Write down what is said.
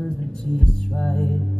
Right.